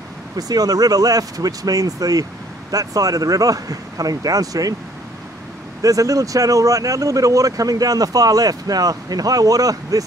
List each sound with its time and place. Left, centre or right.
0.4 s speech: right
5.8 s speech: right